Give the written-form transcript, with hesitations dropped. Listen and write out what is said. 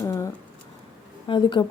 அதுக்கப்புறம்.